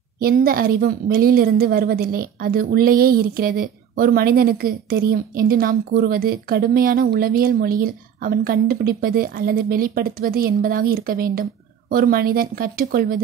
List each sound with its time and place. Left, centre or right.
0.2 s a woman's voice: right